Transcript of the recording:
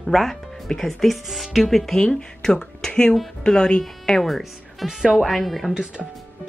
Wrap because this stupid thing took 2 bloody hours. I'm so angry. I'm